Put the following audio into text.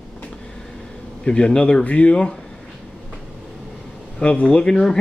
Give you another view of the living room.